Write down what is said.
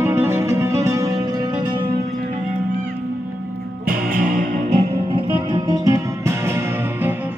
(no speech)